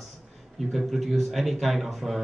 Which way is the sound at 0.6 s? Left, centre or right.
Centre.